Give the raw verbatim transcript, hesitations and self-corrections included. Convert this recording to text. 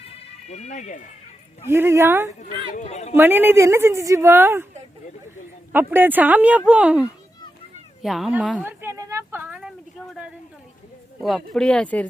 இல்லையா மணியண்ணா, இது என்ன செஞ்சுச்சுப்பா? அப்படியா சாமியா போ? ஆமா. பானை மிதிக்க கூடாதுன்னு சொல்லி. ஓ அப்படியா, சரி.